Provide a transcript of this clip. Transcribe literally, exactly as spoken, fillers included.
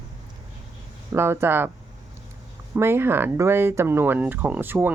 เราจะไม่หารด้วยจำนวนของช่วง